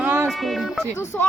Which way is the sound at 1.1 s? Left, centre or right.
Left.